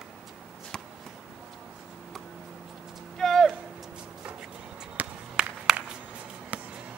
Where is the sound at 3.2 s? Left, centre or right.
Centre.